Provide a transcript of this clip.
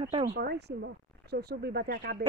Chapéu. Lá em cima, ó. Se eu subir e bater a cabeça.